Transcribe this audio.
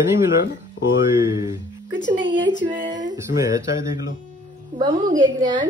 नहीं मिल रहा ना? ओए कुछ नहीं है इसमें। इसमें है चाय, देख लो। बम हो गया ग्रैंड।